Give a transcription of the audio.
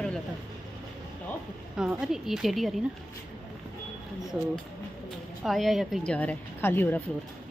वाला था। हाँ, अरे ये टेडी आ रही ना, सो आया या कहीं जा रहा है, खाली हो रहा फ्लोर।